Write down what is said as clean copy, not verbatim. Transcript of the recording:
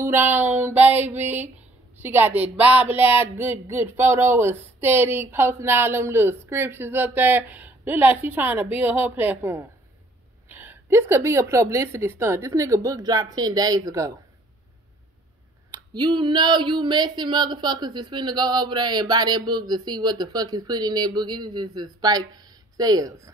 On, baby. She got that Bible out, good photo aesthetic, posting all them little scriptures up there. Look like she trying to build her platform. This could be a publicity stunt. This nigga book dropped 10 days ago. You know you messy motherfuckers is finna go over there and buy that book to see what the fuck is put in that book. It is just to spike sales.